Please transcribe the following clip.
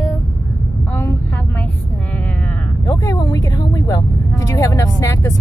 Have my snack. Okay, when we get home we will. Did you have enough snack this